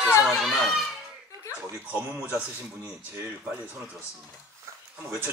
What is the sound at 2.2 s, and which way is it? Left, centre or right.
Speech, right.